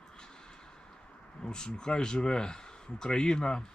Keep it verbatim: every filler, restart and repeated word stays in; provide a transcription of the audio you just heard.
В общем, хай живе Україна.